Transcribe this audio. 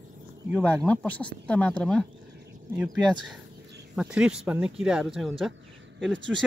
यो भागमा प्रशस्त मात्रामा यो प्याजमा थ्रिप्स भन्ने किराहरू चाहिँ हुन्छ। यसले चुसे।